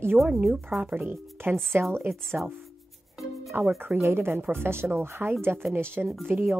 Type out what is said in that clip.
Your new property can sell itself. Our creative and professional high-definition video